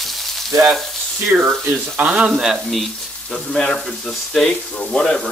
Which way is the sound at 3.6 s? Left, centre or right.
Centre.